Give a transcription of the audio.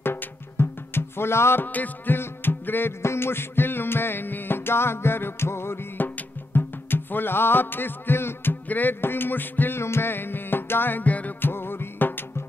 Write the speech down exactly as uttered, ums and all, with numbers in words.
Full of skill great the मुश्किल मैंने गागर फोरी। Full of skill great the मुश्किल मैंने गागर फोरी।